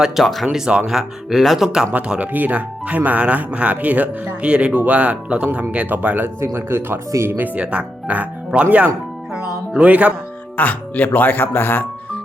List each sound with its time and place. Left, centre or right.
0.2 s speech: centre
2.0 s speech: right
6.2 s speech: right
7.3 s speech: right
7.6 s speech: right
9.7 s speech: right
10.6 s speech: left